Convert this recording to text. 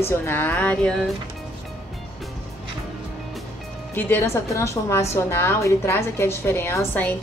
Visionária. Liderança transformacional, ele traz aqui a diferença entre